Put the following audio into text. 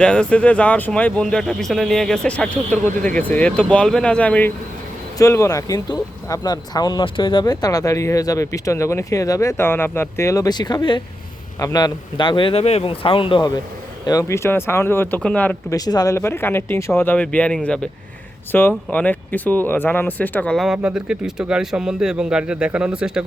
দেখা যাচ্ছে যে যাওয়ার সময় বন্ধু একটা পিছনে নিয়ে গেছে, 60-70 গতিতে গেছে, এ তো বলবে না যে আমি চলবো না, কিন্তু আপনার সাউন্ড নষ্ট হয়ে যাবে, তাড়াতাড়ি হয়ে যাবে, পিস্টন যখনই খেয়ে যাবে তখন আপনার তেলও বেশি খাবে, আপনার দাগ হয়ে যাবে এবং সাউন্ডও হবে, এবং পিস্টনের সাউন্ড তখন আর একটু বেশি চালালে পারে কানেক্টিং সহ যাবে, বিয়ারিং যাবে। সো অনেক কিছু জানানোর চেষ্টা করলাম আপনাদেরকে টুইস্টো গাড়ি সম্বন্ধে এবং গাড়িটা দেখানোর চেষ্টা।